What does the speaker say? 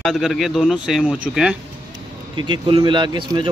याद करके दोनों सेम हो चुके हैं, क्योंकि कुल मिला के इसमें जो